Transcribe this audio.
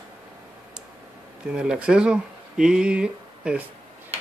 Tiene el acceso y es.